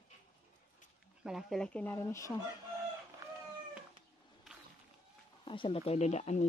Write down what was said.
Malaki-laki na rin siya. Asan ba tayo dadaan?